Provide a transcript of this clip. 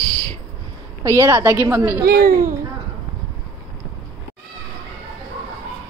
और ये राधा की मम्मी।